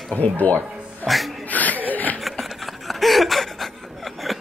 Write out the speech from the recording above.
Oh boy.